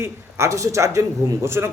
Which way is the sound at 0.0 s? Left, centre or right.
Right.